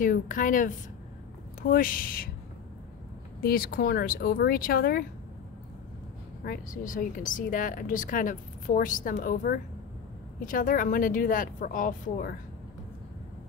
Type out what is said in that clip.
To kind of push these corners over each other, right? So you can see that, I've just kind of forced them over each other. I'm going to do that for all four.